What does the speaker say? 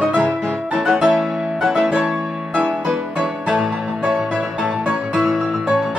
(no speech)